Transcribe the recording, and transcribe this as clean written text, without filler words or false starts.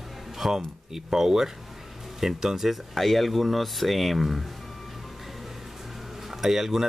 Home y Power. Entonces hay algunas